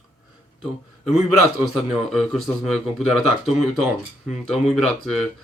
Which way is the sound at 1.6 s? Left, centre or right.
Centre.